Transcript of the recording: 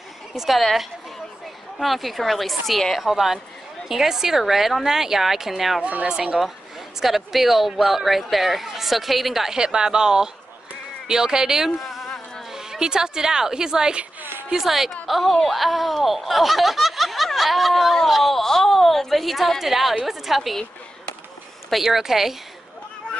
He's got a, I don't know if you can really see it. Hold on. Can you guys see the red on that? Yeah, I can now from this angle. He's got a big old welt right there. So Caden got hit by a ball. You okay, dude? He toughed it out. He's like, oh, ow, oh, ow, oh, but he toughed it out. He was a toughie. But you're okay?